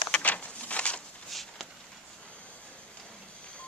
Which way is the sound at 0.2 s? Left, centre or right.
Left.